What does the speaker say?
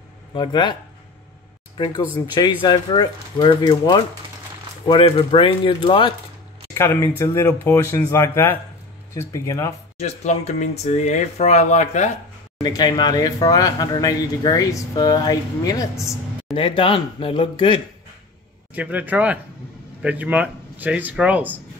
Like that. Sprinkle some cheese over it, wherever you want, whatever brand you'd like. Cut them into little portions like that, just big enough. Just plonk them into the air fryer like that. In the Kmart air fryer, 180 degrees for 8 minutes. And they're done, they look good. Give it a try. Vegemite cheese scrolls.